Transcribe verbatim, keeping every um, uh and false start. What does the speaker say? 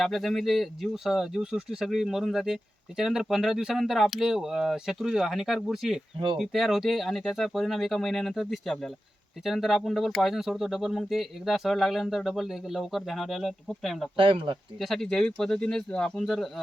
आपल्या जमिनीतले जीव स- जीवसृष्टी सगळी मरून जाते. त्याच्यानंतर पंधरा दिवसानंतर आपले अं, शत्रू हानिकारक बुरशी आहे, हो ती तयार होते आणि त्याचा परिणाम एका महिन्यानंतर दिसते आपल्याला. त्याच्यानंतर आपण डबल पॉयझन सोडतो, डबल मग ते एकदा सळ लागल्यानंतर डबल लवकर ध्यानावर यायला खूप टाइम लागतो. टाइम लागते. त्यासाठी जैविक पद्धतीनेच आपण जर.